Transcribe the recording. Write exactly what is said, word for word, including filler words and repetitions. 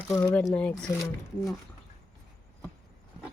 হবে না একশো না। না।